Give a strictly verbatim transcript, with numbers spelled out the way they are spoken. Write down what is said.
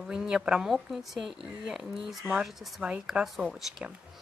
Вы не промокнете и не измажете свои кроссовочки.